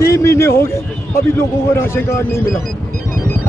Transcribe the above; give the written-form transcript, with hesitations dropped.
3 महीने हो गए, अभी लोगों को राशन कार्ड नहीं मिला।